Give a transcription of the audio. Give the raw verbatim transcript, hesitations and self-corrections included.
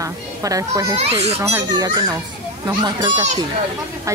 para después este, irnos al guía que nos, nos muestra el castillo.